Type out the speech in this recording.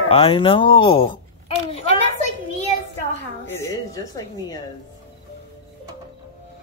I know. And that's like Mia's dollhouse. It is just like Mia's.